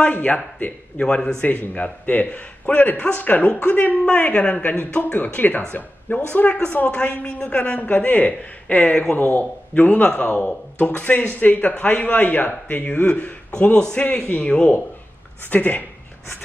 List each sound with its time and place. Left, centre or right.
0.0 s a man's voice: left
1.0 s a woman's voice: centre
1.4 s a man's voice: left
6.9 s a woman's voice: centre
7.9 s a man's voice: left